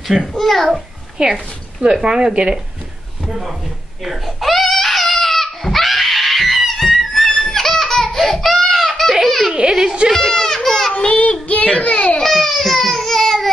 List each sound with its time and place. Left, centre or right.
0.1 s a child's voice: centre
1.3 s speech: right
3.3 s speech: centre
4.0 s crying: centre
9.1 s baby laughter: centre
9.6 s whimper: centre
10.1 s baby cry: centre
10.9 s child singing: left
11.8 s baby cry: left
12.2 s baby cry: centre